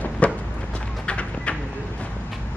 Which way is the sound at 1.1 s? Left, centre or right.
Left.